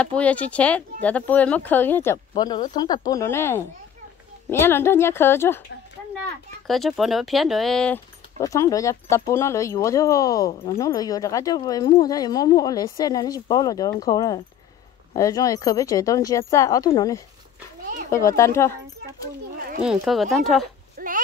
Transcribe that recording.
Pu giờ chỉ chết, giờ ta pu mất khơi hết chập bọn đồ thống tập pu đồ nè. Mẹ lần đó nhá khơi cho. Khơi cho bọn đồ phiến rồi, có thống đồ giờ tập pu nó lấy vô thôi, nó lấy vô rồi cái cho mua thôi, mua mua lấy xe này nó chỉ bao là cho khâu rồi. Rồi khơi bây giờ tôi chia ra ở thôi nó này. Khơi có tan thôi. Ừ, khơi có tan thôi.